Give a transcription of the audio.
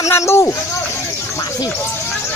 Tuh. Masih.